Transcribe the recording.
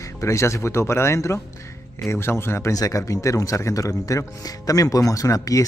Pero ahí ya se fue todo para adentro. Usamos una prensa de carpintero, un sargento carpintero. También podemos hacer una pieza.